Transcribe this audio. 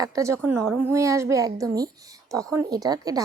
শাকটা যখন নরম হয়ে আসবে একদমই, তখন এটাকে।